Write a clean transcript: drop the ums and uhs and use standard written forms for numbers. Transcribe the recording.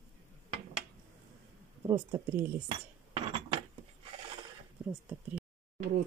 Просто прелесть. Просто прелесть.